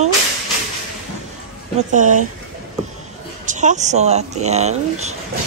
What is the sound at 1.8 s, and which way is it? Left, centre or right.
Speech, right.